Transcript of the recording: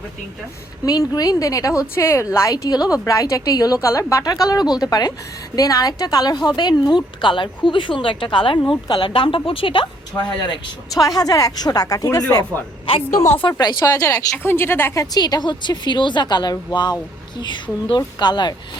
তিনটা। Mint green, দেন এটা হচ্ছে লাইট ইয়েলো বা ব্রাইট একটা yellow colour, butter কালারও বলতে পারেন। দেন আরেকটা কালার হবে নুট কালার, খুবই সুন্দর একটা কালার, নুট কালার। দামটা পড়ছে এটা 6100। 6100 টাকা, ঠিক আছে? Fully offer। একদম অফার প্রাইস 6100। এখন যেটা দেখাচ্ছি এটা হচ্ছে ফিরোজা কালার। ওয়াও, কি সুন্দর কালার।